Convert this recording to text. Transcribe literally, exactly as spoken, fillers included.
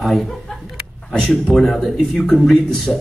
I, I should point out that if you can read the set.